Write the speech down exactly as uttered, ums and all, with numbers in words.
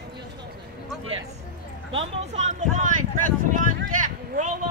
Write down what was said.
Yes. Bumbles on the line, pretzel on deck, roll.